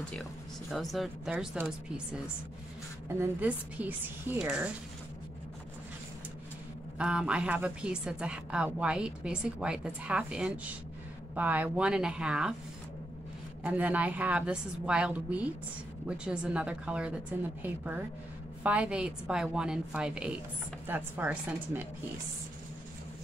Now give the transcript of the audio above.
Do. So there's those pieces. And then this piece here, I have a piece that's a white, basic white, that's 1/2 inch by 1 1/2. And then I have, this is Wild Wheat, which is another color that's in the paper, 5/8 by 1 5/8. That's for our sentiment piece.